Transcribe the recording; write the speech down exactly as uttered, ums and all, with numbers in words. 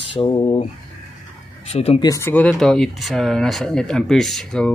So so itong fuse siguro to, it is uh, nasa eight amperes. So